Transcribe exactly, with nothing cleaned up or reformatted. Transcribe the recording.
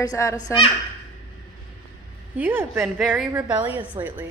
There's Addison. You have been very rebellious lately.